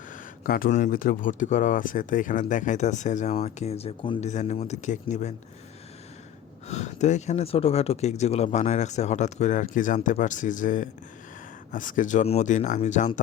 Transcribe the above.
কার্টুনের ভিতরে ভর্তি করা আছে। তো এখানে দেখাইতেছে যে আমাকে যে কোন ডিজাইনের মধ্যে কেক নেবেন। তো এখানে ছোটোখাটো কেক যেগুলো বানায় রাখছে, হঠাৎ করে আর কি জানতে পারছি যে আজকে জন্মদিন। আমি জানতাম।